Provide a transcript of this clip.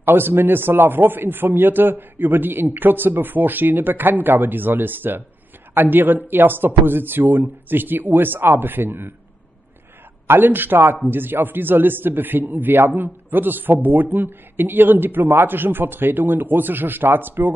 Außenminister Lawrow informierte über die in Kürze bevorstehende Bekanntgabe dieser Liste, an deren erster Position sich die USA befinden. Allen Staaten, die sich auf dieser Liste befinden werden, wird es verboten, in ihren diplomatischen Vertretungen russische Staatsbürger